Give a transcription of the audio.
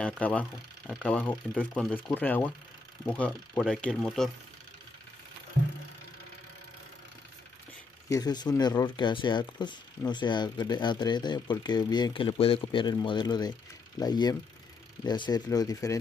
Acá abajo, acá abajo. Entonces cuando escurre agua, moja por aquí el motor. Y eso es un error que hace Acros, no se adrede, porque bien que le puede copiar el modelo de la IEM, de hacerlo diferente.